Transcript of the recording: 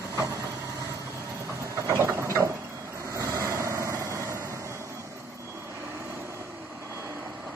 (no speech)